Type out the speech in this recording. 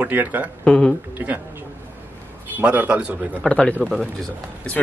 48 का है, ठीक है, मात्र 48 रुपये का। 48 रुपये में। जी सर। इसमें।